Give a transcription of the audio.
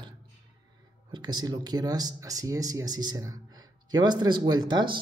Porque así lo quiero, así es y así será. Llevas 3 vueltas.